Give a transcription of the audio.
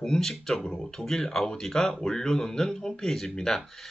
공식적으로 독일 아우디가 올려놓는 홈페이지입니다.